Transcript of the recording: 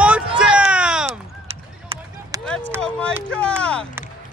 Oh, damn! Let's go, Micah!